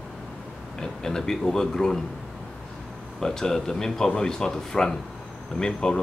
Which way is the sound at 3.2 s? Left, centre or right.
Centre.